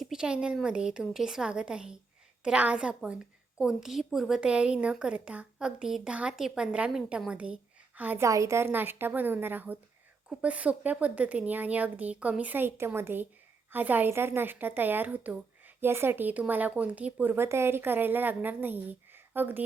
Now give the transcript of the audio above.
Recipe चॅनलमध्ये तुमचे स्वागत आहे. तर आज आपण कोणतीही पूर्वतयारी न करता अगदी 10 ते 15 मिनिटांमध्ये हा जाळीदार नाश्ता बनवणार आहोत. खूपच सोप्या पद्धतीने आणि अगदी कमी साहित्यामध्ये हा जाळीदार नाश्ता तयार होतो. यासाठी तुम्हाला कोणतीही पूर्वतयारी करायला लागणार नाही. अगदी.